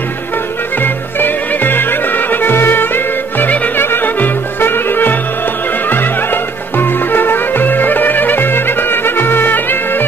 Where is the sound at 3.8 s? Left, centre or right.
Left.